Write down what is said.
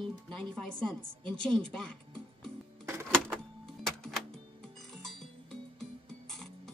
95 cents in change back.